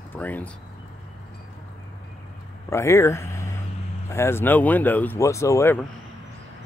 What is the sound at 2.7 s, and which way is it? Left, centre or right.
Speech, centre.